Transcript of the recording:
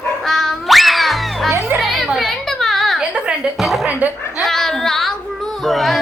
அம்மா. எந்திரா நீ முதல்ல. ஃப்ரெண்டுமா. எந்த ஃப்ரெண்டு? எந்த ஃப்ரெண்டு? ராகுலு.